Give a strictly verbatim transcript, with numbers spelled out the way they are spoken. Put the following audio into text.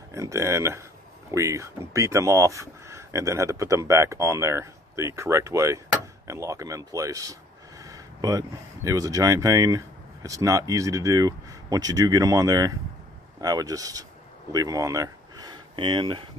And then we beat them off and then had to put them back on there the correct way and lock them in place. But it was a giant pain. It's not easy to do. Once you do get them on there, I would just leave them on there. And